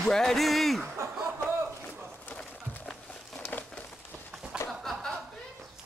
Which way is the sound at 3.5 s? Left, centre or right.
Left.